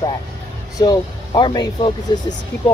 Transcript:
Track. So our main focus is to keep